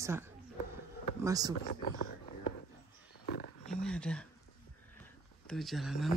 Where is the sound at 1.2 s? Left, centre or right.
Centre.